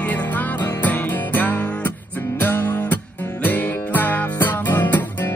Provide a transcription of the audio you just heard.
Get hotter, thank God it's another lake life summer.